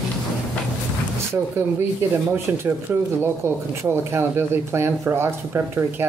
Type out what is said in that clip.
So can we get a motion to approve the local control accountability plan for Oxford Preparatory Academy?